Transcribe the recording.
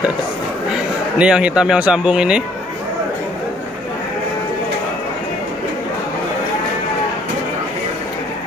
Ini yang hitam yang sambung ini.